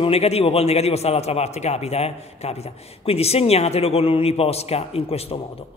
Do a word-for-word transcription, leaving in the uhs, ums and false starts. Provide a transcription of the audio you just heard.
Negativo, poi il negativo sta dall'altra parte, capita, eh? Capita. Quindi segnatelo con un'uniposca in questo modo.